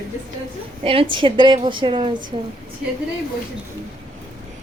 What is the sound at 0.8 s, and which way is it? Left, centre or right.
A woman's voice, right.